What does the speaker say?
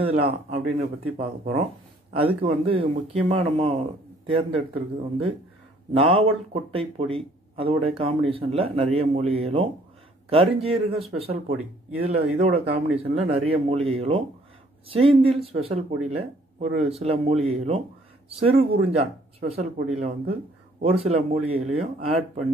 இதெல்லாம் அப்படின்னு பற்றி பார்க்க போகிறோம். அதுக்கு வந்து முக்கியமாக நம்ம தேர்ந்தெடுத்திருக்கிறது வந்து நாவல் கொட்டை பொடி, அதோட காம்பினேஷனில் நிறைய மூலிகைகளும், கருஞ்சீரகம் ஸ்பெஷல் பொடி இதோட காம்பினேஷனில் நிறைய மூலிகைகளும், சீந்தில் ஸ்பெஷல் பொடியில் ஒரு சில மூலிகைகளும், சிறு குறிஞ்சான் ஸ்பெஷல் பொடியில் வந்து ஒரு சில மூலிகைகளையும் ஆட் பண்ணி.